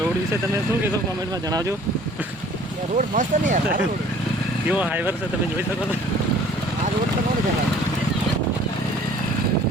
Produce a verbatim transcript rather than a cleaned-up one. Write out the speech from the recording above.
Road વિશે તમે શું કહેશો, કોમેન્ટમાં જણાવજો. રોડ મસ્ત નહીં યાર, સારો રોડ. કેવો હાઈવે છે તમે જોઈ શકો છો. આ રોડ તો નો છે.